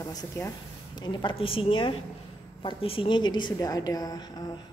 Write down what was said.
Masuk ya. Ini partisinya jadi sudah ada.